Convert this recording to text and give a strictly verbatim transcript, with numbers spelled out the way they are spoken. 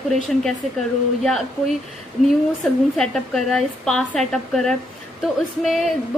Decoration कैसे करो, या कोई new salon setup कर रहा है, स्पा सेटअप कर रहा है, तो उसमें।